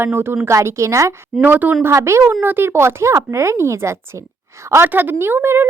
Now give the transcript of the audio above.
নতুন গাড়ি কেনার, নতুনভাবে উন্নতির পথে আপনারা নিয়ে যাচ্ছেন। অর্থাৎ নিউমেরোলজি।